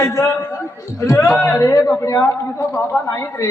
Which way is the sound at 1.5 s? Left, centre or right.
Left.